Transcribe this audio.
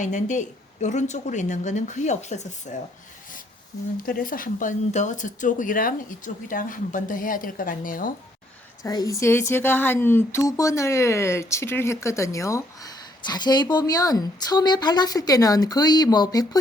있는데 이런 쪽으로 있는 거는 거의 없어졌어요. 그래서 한 번 더 저쪽이랑 이쪽이랑 한 번 더 해야 될 것 같네요. 자, 이제 제가 한 두 번을 칠을 했거든요. 자세히 보면 처음에 발랐을 때는 거의 뭐 100%